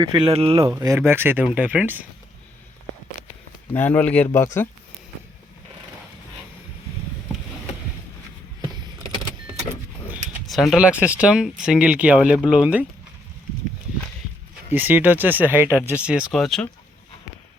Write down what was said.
పిల్లర్లలో air bags అయితే ఉంటాయి friends. Manual gear box. Central lock system single key అవైలబుల్లో ఉంది. ఈ సీట్ వచ్చేసి హైట్ అడ్జస్ట్ చేసుకోవచ్చు.